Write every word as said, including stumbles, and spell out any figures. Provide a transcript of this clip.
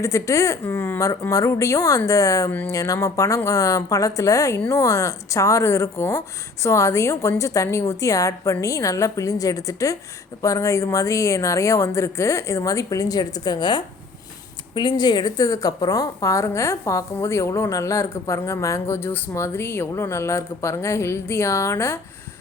எடுத்துட்டு மறு மறுபடியும் அந்த நம்ம பனம் பழத்தில் இன்னும் சாறு இருக்கும். ஸோ அதையும் கொஞ்சம் தண்ணி ஊற்றி ஆட் பண்ணி நல்லா பிழிஞ்சு எடுத்துட்டு பாருங்கள், இது மாதிரி நிறையா வந்திருக்கு. இது மாதிரி பிழிஞ்சு எடுத்துக்கோங்க. பிழிஞ்சு எடுத்ததுக்கப்புறம் பாருங்கள், பார்க்கும்போது எவ்வளோ நல்லா இருக்குது பாருங்கள். மேங்கோ ஜூஸ் மாதிரி எவ்வளோ நல்லா இருக்குது பாருங்கள். ஹெல்த்தியான.